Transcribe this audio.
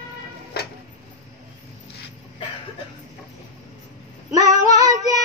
مرج.